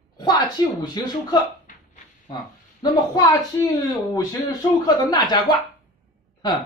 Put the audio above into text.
化气五行受克啊，那么化气五行受克的那家卦啊。